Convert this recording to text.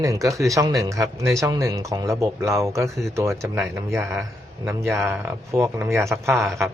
หนึ่งก็คือช่องหนึ่งครับ ในช่องหนึ่งของระบบเราก็คือตัวจำหน่ายน้ำยาพวกน้ำยาซักผ้าครับ